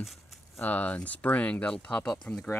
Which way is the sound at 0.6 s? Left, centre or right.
Left.